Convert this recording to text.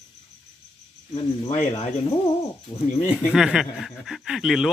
มันไวหลายจนโอ้โหนี่ไม่ ลิ้นรัว